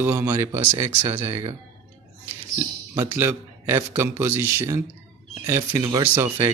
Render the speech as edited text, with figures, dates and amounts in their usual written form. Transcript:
वो हमारे पास x आ जाएगा। मतलब f composition f inverse of x।